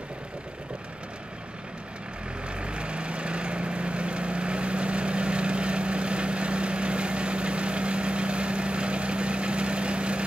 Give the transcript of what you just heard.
(no speech)